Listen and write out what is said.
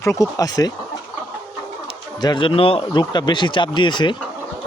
প্রকোপ আছে, যার জন্য রোগটা বেশি চাপ দিয়েছে।